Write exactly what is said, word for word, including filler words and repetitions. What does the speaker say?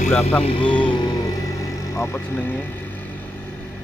Blabang nggo apa jenenge?